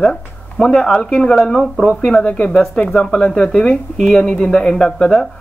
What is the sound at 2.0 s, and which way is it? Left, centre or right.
Speech, centre.